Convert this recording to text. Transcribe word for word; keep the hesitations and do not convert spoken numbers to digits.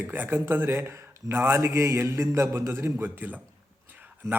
ಯಾಕಂತಂದರೆ ನಾಲಿಗೆ ಎಲ್ಲಿಂದ ಬಂದದ್ದು ನಿಮ್ಗೆ ಗೊತ್ತಿಲ್ಲ.